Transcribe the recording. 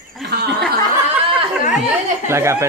La